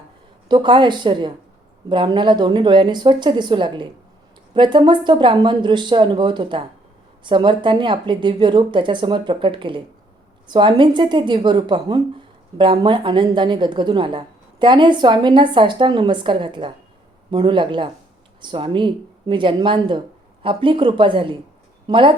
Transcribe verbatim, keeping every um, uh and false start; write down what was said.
तो काय आश्चर्य! ब्राह्मणाला दोन्ही डोळ्यांनी स्वच्छ दिसू लागले. प्रथमच तो ब्राह्मण दृश्य अनुभवत होता. समर्थांनी आपले दिव्य रूप त्याच्यासमोर प्रकट केले. स्वामींचे ते दिव्य रूप पाहून ब्राह्मण आनंदाने गदगदून आला. त्याने स्वामींना साष्टांग नमस्कार घातला. म्हणू लागला, स्वामी, मी जन्मांध, आपली कृपा झाली. मला.